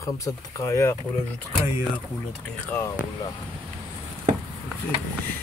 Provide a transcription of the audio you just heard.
5 دقائق ولا 2 دقائق ولا دقيقة ولا.